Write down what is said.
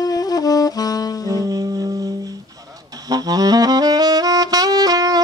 (no speech)